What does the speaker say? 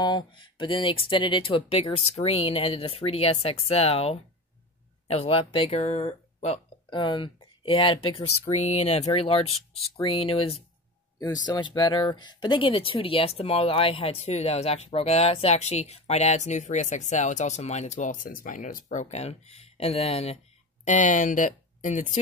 But then they extended it to a bigger screen and did the 3DS XL. That was a lot bigger. Well, it had a bigger screen and a very large screen. It was so much better. But then again, the 2DS, the model that I had too, that was actually broken. That's actually my dad's new 3DS XL. It's also mine as well, since mine was broken. And in the